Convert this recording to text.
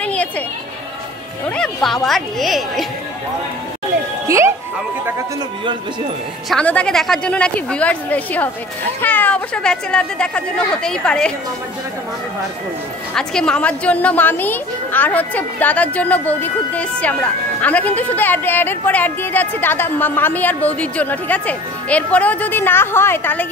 নিয়েছে। ওরে বাবা রে, কি আমাকে দেখার জন্য ভিউয়ার্স বেশি হবে। শান্তদাকে দেখার জন্য নাকি ভিউয়ার্স বেশি হবে। হ্যাঁ, অবশ্য ব্যাচেলারদের দেখার জন্য হতেই পারে। আজকে মামার জন্য মামি আর হচ্ছে দাদার জন্য বৌদি খুঁজতে এসেছি আমরা। আমরা কিন্তু শুধু অ্যাডের পর অ্যাড দিয়ে যাচ্ছি দাদা মামি আর বৌদির জন্য, ঠিক আছে? এরপরেও যদি না হয় তাহলে।